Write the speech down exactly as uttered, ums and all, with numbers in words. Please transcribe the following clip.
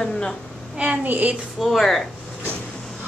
And the eighth floor.